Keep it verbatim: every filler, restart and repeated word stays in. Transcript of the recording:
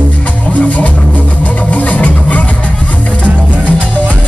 Otra, otra, otra, otra, otra, otra, otra.